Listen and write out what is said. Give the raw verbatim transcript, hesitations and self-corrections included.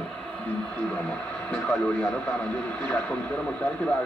بی بی سی با ما. میخائیل اولیانوف، فرمانده روسی در کمیسیون مشترک.